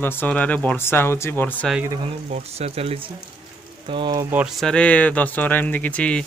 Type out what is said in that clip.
ଦଶହରାରେ ବର୍ଷା ହେଉଛି, ବର୍ଷା ହେଇକି ଦେଖନ୍ତୁ ବର୍ଷା ଚାଲିଛି। ତ ବର୍ଷାରେ ଦଶହରା ଏମିତି କିଛି।